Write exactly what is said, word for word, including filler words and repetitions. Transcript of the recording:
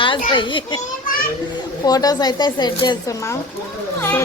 Photos అయితే set చేస్తున్నాం. So.